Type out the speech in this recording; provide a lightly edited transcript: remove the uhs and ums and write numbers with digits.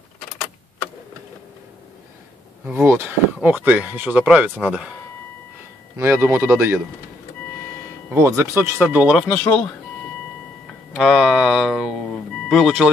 Вот. Ух ты, еще заправиться надо. Но я думаю, туда доеду. Вот, за 560 долларов нашел. Был у человека.